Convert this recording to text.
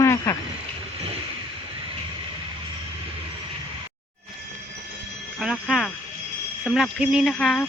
ากๆค่ะ เอาละค่ะ สำหรับคลิปนี้นะคะ